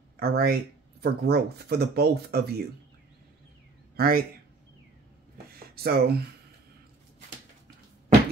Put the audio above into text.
All right? For growth, for the both of you. All right? So,